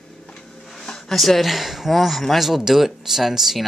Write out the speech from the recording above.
I said, well, might as well do it since, you